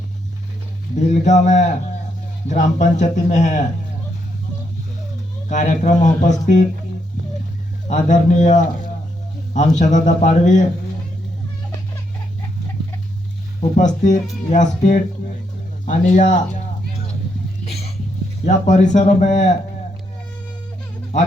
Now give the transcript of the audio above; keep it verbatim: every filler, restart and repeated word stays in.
बिलगाव में ग्राम पंचायती में है कार्यक्रम उपस्थित आदरणीय आमशादादा पाडवी, उपस्थित व्यासपीठ आणि या या परिसर में.